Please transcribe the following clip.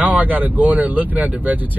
Now I gotta go in there looking at the vegetarian.